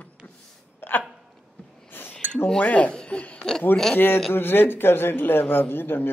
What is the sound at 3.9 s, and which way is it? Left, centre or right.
A man's voice, left.